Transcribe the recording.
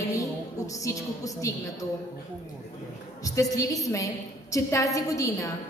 От всичко постигнато. Щастливи сме, че тази година